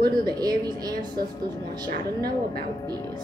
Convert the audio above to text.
What do the Aries ancestors want y'all to know about this?